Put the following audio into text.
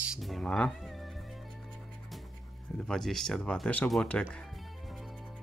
Nie ma. 22 też oboczek.